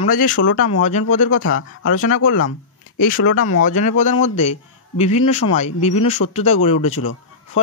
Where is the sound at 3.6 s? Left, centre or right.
Centre.